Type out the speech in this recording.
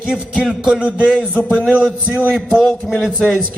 Кілька людей зупинили цілий полк міліцейський.